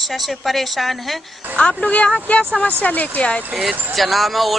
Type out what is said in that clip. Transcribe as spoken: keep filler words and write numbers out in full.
से परेशान हैं। आप लोग यहाँ क्या समस्या लेके आए थे? ये चना में।